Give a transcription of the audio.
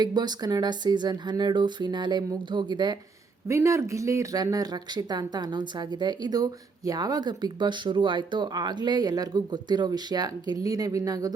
Big boss Kannada season 12 finale ಮುಗ್ದು ಹೋಗಿದೆ. Winner Gilli, runner Rakshita ಅಂತ ಅನೌನ್ಸ್ ಆಗಿದೆ. ಇದು ಯಾವಾಗ ಬಿಗ್ ಬಾಸ್ ಶುರು ಆಯಿತೋ ಆಗಲೇ ಎಲ್ಲರಿಗೂ ಗೊತ್ತಿರೋ ವಿಷಯ, ಗಿಲ್ಲಿನೇ ವಿನ್ ಆಗೋದು.